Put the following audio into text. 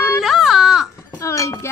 Wala. Oh my God.